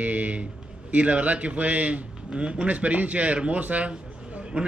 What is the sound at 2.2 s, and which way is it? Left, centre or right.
A man's voice, right.